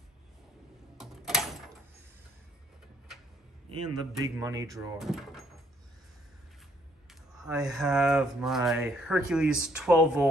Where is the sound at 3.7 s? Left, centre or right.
Right.